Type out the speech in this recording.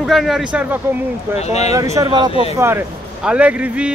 Rugani la riserva comunque, come la riserva la può fare. Allegri via.